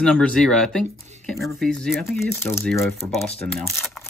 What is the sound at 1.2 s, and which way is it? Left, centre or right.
Speech, centre.